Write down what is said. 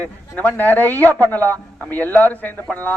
இந்த மாதிரி நிறைய பண்ணலாம். நம்ம எல்லாரும் சேர்ந்து பண்ணலாம்.